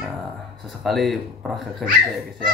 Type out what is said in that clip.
Nah, sesekali pernah gagal juga ya guys ya.